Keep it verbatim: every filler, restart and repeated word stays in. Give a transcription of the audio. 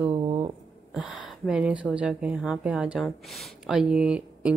तो मैंने सोचा कि यहाँ पे आ जाऊँ और ये।